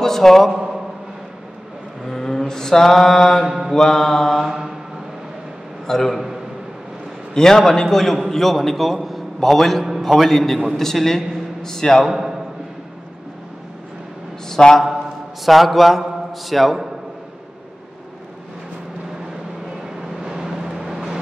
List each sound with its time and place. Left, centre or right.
0.0 s a man's voice: centre
2.0 s mantra: centre
3.4 s mantra: centre
3.7 s a man's voice: centre
5.9 s a man's voice: centre
7.3 s a man's voice: centre
12.1 s a man's voice: centre
14.5 s a man's voice: centre
15.4 s a man's voice: centre
20.0 s vehicle: centre